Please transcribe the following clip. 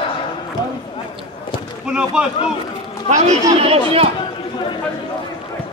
Până bagi tu!